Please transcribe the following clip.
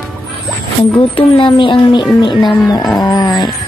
Nagutom nami ang mi-mi na mo oy.